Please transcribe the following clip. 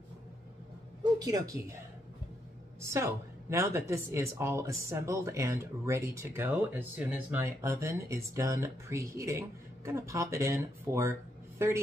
Okie dokie. So now that this is all assembled and ready to go, as soon as my oven is done preheating, I'm gonna pop it in for 30